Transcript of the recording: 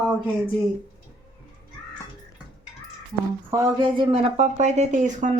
పావు కేజీ మినపప్పు అయితే తీసుకున్నాను.